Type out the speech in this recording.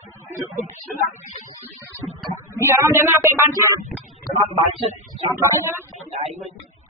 Ini orang dia nak banci. Banci. Siapa ya?